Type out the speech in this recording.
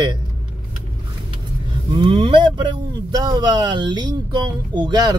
Me preguntaba Lincoln Ugarte.